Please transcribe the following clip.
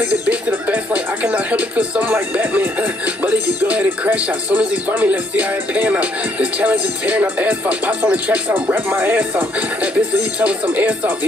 Take the bitch to the fast lane. I cannot help it feel something like Batman. But he can go ahead and crash out. Soon as he find me, let's see how it pan out. This challenge is tearing up asphalt. Pops on the tracks, I'm rapping my ass off. That bitch, he telling some ass off.